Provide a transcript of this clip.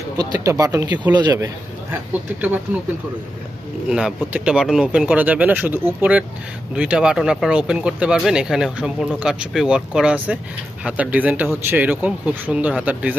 প্রত্যেকটা বাটন কি খোলা যাবে? হ্যাঁ, প্রত্যেকটা বাটন ওপেন করা যাবে। না, প্রত্যেকটা বাটন ওপেন করা যাবে না, শুধু উপরের দুইটা বাটন আপনারা ওপেন করতে পারবেন। এখানে সম্পূর্ণ কারচুপি ওয়ার্ক করা আছে। হাতার ডিজাইনটা হচ্ছে এরকম, খুব সুন্দর হাতার ডিজাইন।